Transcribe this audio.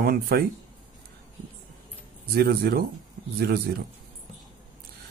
750000.